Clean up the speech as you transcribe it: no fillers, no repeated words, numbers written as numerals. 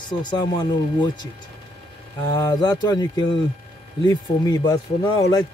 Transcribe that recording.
So someone will watch it. That one you can leave for me, but for now I like.